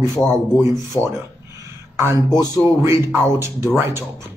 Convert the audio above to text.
Before I will go in further and also read out the write-up.